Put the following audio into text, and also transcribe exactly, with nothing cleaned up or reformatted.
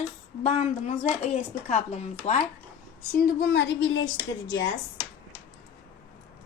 Bandımız ve U S B kablomuz var. Şimdi bunları birleştireceğiz.